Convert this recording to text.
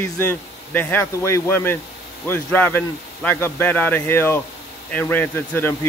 Reason the Hathaway woman was driving like a bat out of hell and ran into them people.